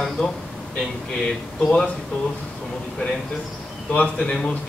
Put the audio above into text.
En que todas y todos somos diferentes, todas tenemos.